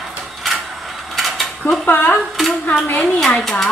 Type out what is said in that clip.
Cooper, look how many I got.